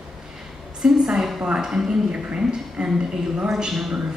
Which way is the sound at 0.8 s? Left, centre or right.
Centre.